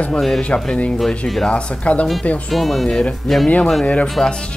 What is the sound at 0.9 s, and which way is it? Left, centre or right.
Speech, centre.